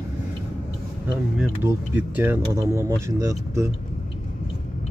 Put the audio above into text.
Hamma yer to'lib ketgan, odamlar mashinada yotibdi.